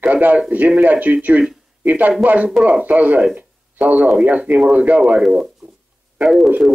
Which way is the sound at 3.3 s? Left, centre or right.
Right.